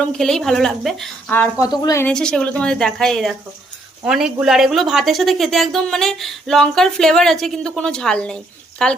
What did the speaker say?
খেলেই ভালো লাগবে। আর কতগুলো এনেছে সেগুলো তোমাদের দেখাই, এই দেখো অনেকগুলো। আর এগুলো ভাতের সাথে খেতে একদম মানে লঙ্কার ফ্লেভার আছে কিন্তু কোনো ঝাল নেই। কাল।